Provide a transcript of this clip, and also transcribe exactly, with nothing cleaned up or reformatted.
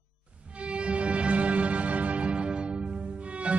(no speech)